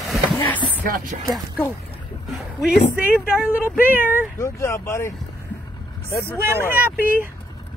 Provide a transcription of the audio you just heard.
Yes. Gotcha. Yeah, go. We saved our little bear. Good job, buddy. Head for Swim shore. Happy.